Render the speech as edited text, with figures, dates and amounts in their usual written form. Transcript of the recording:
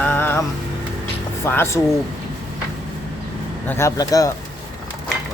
ฝาสูบ นะครับ แล้วก็